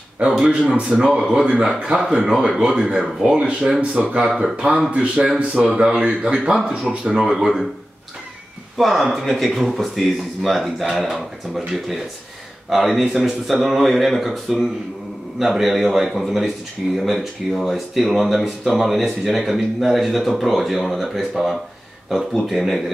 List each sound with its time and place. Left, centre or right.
0.2 s speech: centre
0.8 s speech: centre
4.3 s speech: centre
4.6 s speech: centre
5.4 s speech: right
5.7 s speech: centre
8.7 s speech: centre